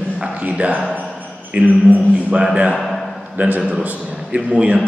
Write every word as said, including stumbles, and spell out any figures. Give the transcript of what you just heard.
Akidah, ilmu ibadah, dan seterusnya. Ilmu yang